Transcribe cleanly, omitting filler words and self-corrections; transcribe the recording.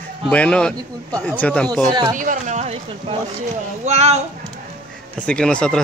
Bueno, yo tampoco. O sea, me vas a disculpar. Wow. Así que nosotros.